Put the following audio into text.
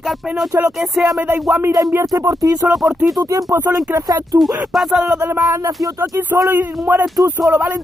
Carpenoche, lo que sea, me da igual, mira, invierte por ti, solo por ti, tu tiempo solo en crecer tú. Pasa de los demás, has nacido tú aquí solo y mueres tú solo, ¿vale?